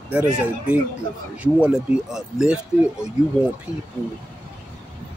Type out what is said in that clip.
That is a big difference. You want to be uplifted or you want people